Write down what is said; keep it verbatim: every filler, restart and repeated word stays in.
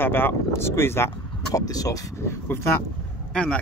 About squeeze that, pop this off with that and that.